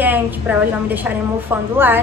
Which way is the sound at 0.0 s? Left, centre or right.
Centre.